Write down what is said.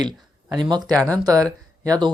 आणि मग त्यानंतर या दोघांना.